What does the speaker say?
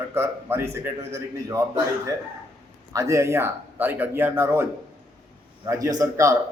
ઠક્કર, મારી સેક્રેટરી તરીકેની જવાબદારી છે. આજે અહીંયા તારીખ 11ના રોજ રાજ્ય સરકાર.